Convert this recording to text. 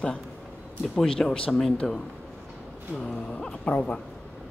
Depois de orsamentu aprova.